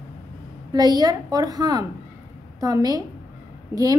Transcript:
Pleasure or harm. तो हमें game.